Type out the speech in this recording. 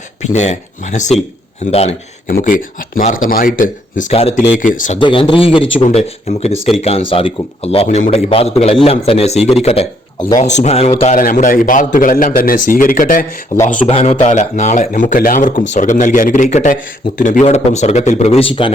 പിന്നെ മനസ്സിൽ എന്താണ്, നമുക്ക് ആത്മാർത്ഥമായിട്ട് നിസ്കാരത്തിലേക്ക് ശ്രദ്ധ കേന്ദ്രീകരിച്ചുകൊണ്ട് നമുക്ക് നിസ്കരിക്കാൻ സാധിക്കും. അള്ളാഹു നമ്മുടെ ഇബാദത്തുകളെല്ലാം തന്നെ സ്വീകരിക്കട്ടെ. അള്ളാഹു സുബ്ഹാനഹു വതആല നമ്മുടെ ഇബാദത്തുകളെല്ലാം തന്നെ സ്വീകരിക്കട്ടെ. അള്ളാഹു സുബ്ഹാനഹു വതആല നാളെ നമുക്കെല്ലാവർക്കും സ്വർഗം നൽകി അനുഗ്രഹിക്കട്ടെ. മുത്തുനബിയോടൊപ്പം സ്വർഗത്തിൽ പ്രവേശിക്കാൻ.